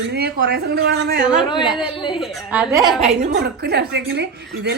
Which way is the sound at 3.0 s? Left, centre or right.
Right.